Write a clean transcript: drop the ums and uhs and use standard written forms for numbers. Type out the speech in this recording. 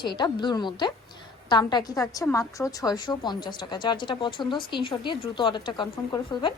এটা ব্লুর মধ্যে, দামটা একই থাকছে মাত্র 650 টাকা। যার যেটা পছন্দ স্ক্রিনশট দিয়ে দ্রুত অর্ডারটা কনফার্ম করে ফেলবেন।